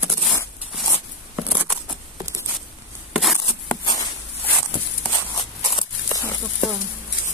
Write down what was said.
กระป๋อง